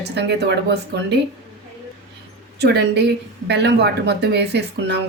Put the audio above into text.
ఖచ్చితంగా అయితే వడబోసుకోండి. చూడండి, బెల్లం వాటర్ మొత్తం వేసేసుకున్నాము.